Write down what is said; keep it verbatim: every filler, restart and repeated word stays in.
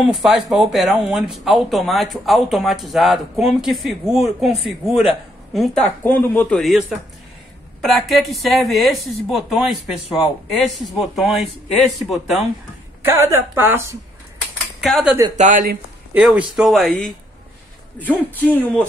Como faz para operar um ônibus automático, automatizado, como que figura, configura um tacom do motorista. Para que que serve esses botões, pessoal? Esses botões, esse botão, cada passo, cada detalhe, eu estou aí juntinho mostrando.